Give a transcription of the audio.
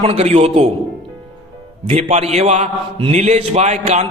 પણ કર્યું હતું. વેપારી એવા નિલેશભાઈ.